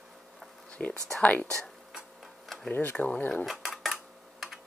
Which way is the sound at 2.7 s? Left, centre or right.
Left.